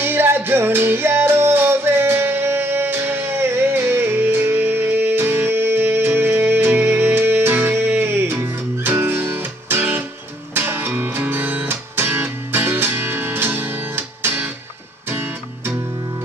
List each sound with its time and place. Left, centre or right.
0.0 s music: right